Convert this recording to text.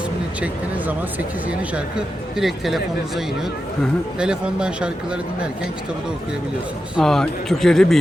Resmini çektiğiniz zaman 8 yeni şarkı direkt telefonunuza iniyor. Telefondan şarkıları dinlerken kitabı da okuyabiliyorsunuz. Aa, Türkiye'de bir